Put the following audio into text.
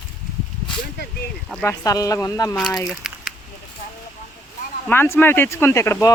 అబ్బా చల్లగా ఉందమ్మా. ఇక మంచం అవి తెచ్చుకుంటే ఇక్కడ.